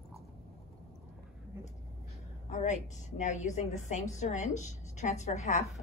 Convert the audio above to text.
All right, now using the same syringe, transfer half